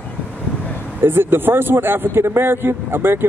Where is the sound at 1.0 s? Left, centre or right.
Right.